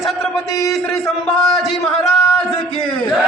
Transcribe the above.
छत्रपती श्री संभाजी महाराज की.